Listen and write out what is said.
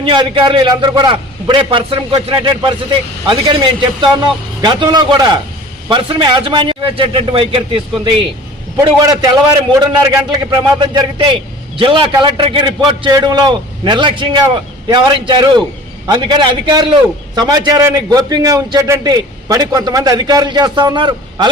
అధికారులు వీళ్ళందరూ కూడా ఇప్పుడే పరిశ్రమకు వచ్చినటువంటి పరిస్థితి. అందుకని మేము చెప్తా ఉన్నాం, గతంలో కూడా పరిశ్రమ యాజమాన్యం వేసేటువంటి వైఖరి తీసుకుంది. ఇప్పుడు కూడా తెల్లవారి 3:30 గంటలకి ప్రమాదం జరిగితే జిల్లా కలెక్టర్కి రిపోర్ట్ చేయడంలో నిర్లక్ష్యంగా వ్యవహరించారు. అందుకని అధికారులు సమాచారాన్ని గోప్యంగా ఉంచేటువంటి పని కొంతమంది అధికారులు చేస్తా ఉన్నారు.